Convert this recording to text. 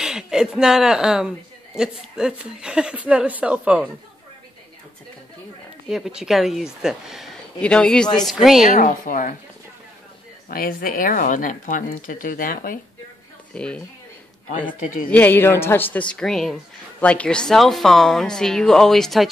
It's not a cell phone. It's a computer. Yeah, but you got to use the, you don't use the Why is the screen. arrow for? Why is the arrow? Isn't that pointing to do that way? See? I have to do this. Yeah, you don't arrow. touch the screen like your cell phone. So you always touch.